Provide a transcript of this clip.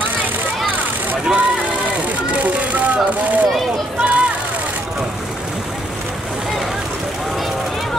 마지막.